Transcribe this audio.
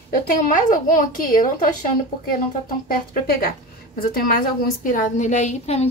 Eu tenho mais algum aqui, eu não tô achando porque não tá tão perto pra pegar. Mas eu tenho mais algum inspirado nele aí pra mim.